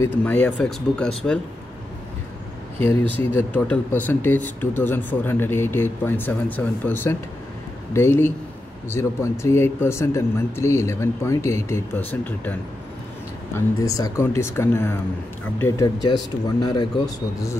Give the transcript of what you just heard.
With Myfxbook as well. Here you see the total percentage 2488.77%, daily 0.38% and monthly 11.88% return. And this account is updated just 1 hour ago, so this